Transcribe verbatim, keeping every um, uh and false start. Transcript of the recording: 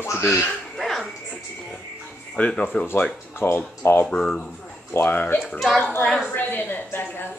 To be. Brown. I didn't know if it was like called auburn black or Dark It's got a lot of red in it, Becca.